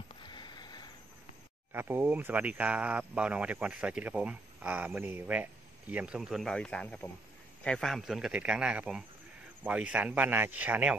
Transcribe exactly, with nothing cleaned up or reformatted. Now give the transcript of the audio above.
ครับผมสวัสดีครับบ่าวนองวัฒกรสอยจิตครับผมอ่ามื้อนี้แวะเยี่ยมชมสวนบ่าวอีสานครับผมใช้ฟาร์มสวนเกษตรกลางนาครับผม บ่าวอีสานบ้านนาชาแนล